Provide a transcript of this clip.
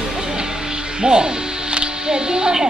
Maw. Re, di nga he.